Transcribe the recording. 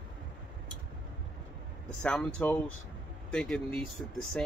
The Salmontoes, thinking these fit the same.